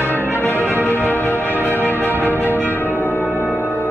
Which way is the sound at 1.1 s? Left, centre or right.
Left.